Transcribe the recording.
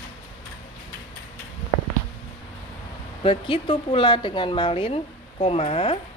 Begitu pula dengan Malin, koma.